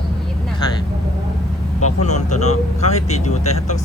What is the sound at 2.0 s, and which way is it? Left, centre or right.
Speech, left.